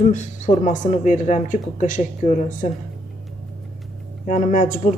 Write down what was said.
Formasını verirəm ki, qəşəng görünsün. Yəni məcbur.